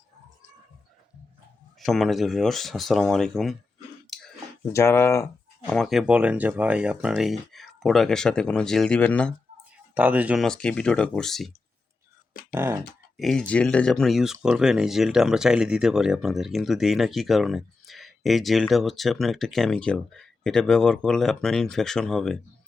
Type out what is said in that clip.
সম্মানিত ভিউয়ার্স, আসসালামু আলাইকুম। যারা আমাকে বলেন যে ভাই আপনার এই প্রোডাক্টের সাথে কোনো জেল দিবেন না, তাদের জন্য আজকে এই ভিডিওটা করছি। হ্যাঁ, এই জেলটা যে আপনারা ইউজ করবেন, এই জেলটা আমরা চাইলে দিতে পারি আপনাদের, কিন্তু দেই না। কী কারণে? এই জেলটা হচ্ছে আপনার একটা কেমিক্যাল, এটা ব্যবহার করলে আপনার ইনফেকশন হবে।